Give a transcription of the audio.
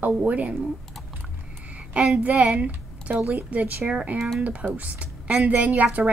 A wooden. And then delete the chair and the post. And then you have to